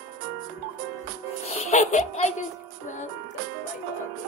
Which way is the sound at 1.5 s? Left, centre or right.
Left.